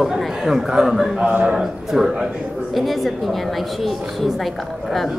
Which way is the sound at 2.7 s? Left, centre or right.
Centre.